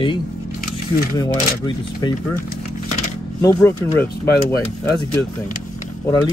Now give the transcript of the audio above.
Excuse me while I read this paper. No broken ribs, by the way. That's a good thing. Or at